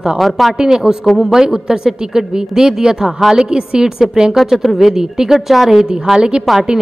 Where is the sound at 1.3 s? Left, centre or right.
Centre.